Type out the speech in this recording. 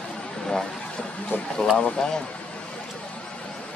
Ya, tolaba kaya.